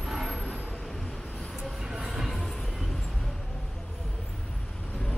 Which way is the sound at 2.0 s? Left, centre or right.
Centre.